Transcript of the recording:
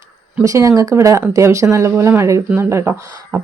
പക്ഷേ ഞങ്ങൾക്കിവിടെ അത്യാവശ്യം നല്ലപോലെ മഴ കിട്ടുന്നുണ്ട് കേട്ടോ.